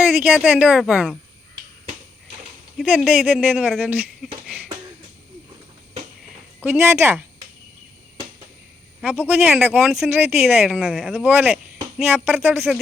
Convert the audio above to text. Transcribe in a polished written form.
ഇരിക്കാത്ത എന്റെ കുഴപ്പമാണോ? ഇതെന്റെ ഇതെന്റെ എന്ന് പറഞ്ഞോണ്ട് കുഞ്ഞാറ്റാ. അപ്പൊ കുഞ്ഞ് കണ്ട കോൺസെൻട്രേറ്റ് ചെയ്താ ഇടണത്. അതുപോലെ നീ അപ്പുറത്തോട്ട്.